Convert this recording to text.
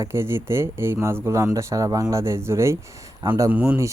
কেজিতে। এই মাছগুলো আমরা সারা বাংলাদেশ জুড়েই আমরা মুন।